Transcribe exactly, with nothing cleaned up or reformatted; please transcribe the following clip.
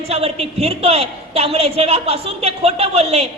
त्यांच्यावरती फिरतोय. त्यामुळे जेव्हापासून ते खोटं बोलले.